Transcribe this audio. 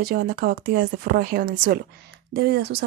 Llevan a cabo actividades de forrajeo en el suelo. Debido a sus